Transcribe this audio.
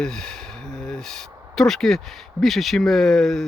Трошки більше, ніж.